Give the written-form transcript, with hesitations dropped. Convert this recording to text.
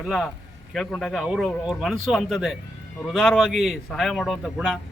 ಎಲ್ಲ ಕೇಳ್ಕೊಂಡಾಗ ಅವರು ಅವ್ರ ಮನಸ್ಸು ಅಂಥದ್ದೇ, ಅವ್ರು ಉದಾರವಾಗಿ ಸಹಾಯ ಮಾಡುವಂಥ ಗುಣ.